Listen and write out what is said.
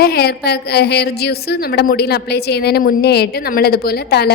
hair juice നമ്മുടെ മുടിയിൽ apply ചെയ്യുന്നതിന് മുന്നേ ആയിട്ട് നമ്മളിതുപോലെ തല